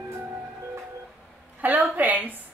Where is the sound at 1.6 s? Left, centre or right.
Right.